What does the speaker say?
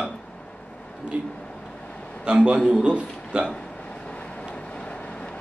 Okey. Tambahnya huruf ta.